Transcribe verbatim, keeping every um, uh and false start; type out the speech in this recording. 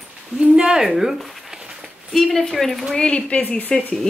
You know, even if you're in a really busy city,